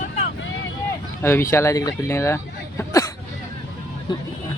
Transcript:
विशाल आहे तिकडे फिल्डिंगला.